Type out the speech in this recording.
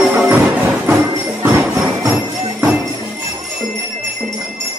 (no speech)